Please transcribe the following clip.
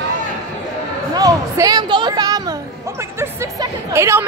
No. Sam, go with Alma. Oh my, there's 6 seconds left. It don't